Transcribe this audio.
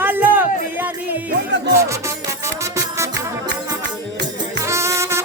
Piyari.